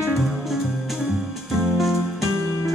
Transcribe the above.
(no speech)